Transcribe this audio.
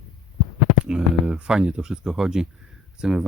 Fajnie to wszystko chodzi. Chcemy